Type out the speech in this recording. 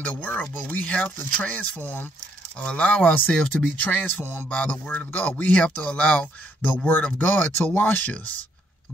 The world, but we have to transform, allow ourselves to be transformed by the word of God. We have to allow the word of God to wash us.